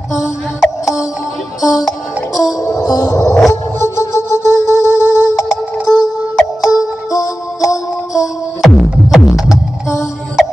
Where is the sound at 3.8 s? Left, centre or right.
Left.